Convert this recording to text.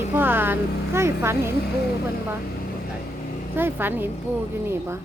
พ่อเคยฝันเห็นปูเพิ่นบ่ เคยฝันเห็นปูอยู่นี่บ่